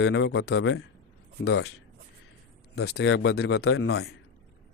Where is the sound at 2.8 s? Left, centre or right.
Left.